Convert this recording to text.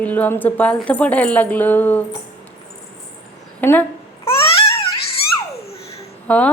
पिल्लू आमचं पालथं पडायला लागलं है ना? हा.